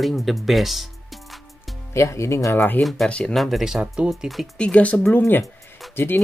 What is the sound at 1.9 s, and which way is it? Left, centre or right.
Speech, left.